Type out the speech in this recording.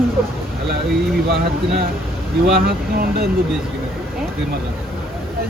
അല്ല, ഈ വിവാഹത്തിന് കൊണ്ട് എന്ത് ഉദ്ദേശിക്കുന്നത് സത്യം പറഞ്ഞാൽ?